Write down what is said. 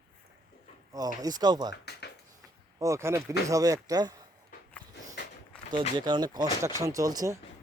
ও ইসকা উপর, ও এখানে ব্রিজ হবে একটা, তো যে কারণে কনস্ট্রাকশন চলছে।